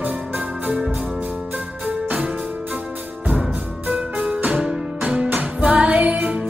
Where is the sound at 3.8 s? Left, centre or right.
Right.